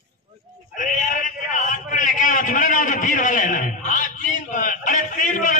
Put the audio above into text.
अरे यार, तेरा हाथ पर लिखा है, तुम्हारा नाम तो बीरबल है ना? हाँ, तीन बार। अरे तीन बार।